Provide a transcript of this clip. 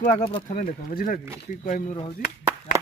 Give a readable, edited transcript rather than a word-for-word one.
ଆଗ ପ୍ରଥମେ ଦେଖ, ବୁଝିଲ କି? ଏତିକି କହି ମୁଁ ରହୁଛି।